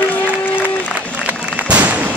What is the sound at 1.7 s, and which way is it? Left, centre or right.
Fireworks, right.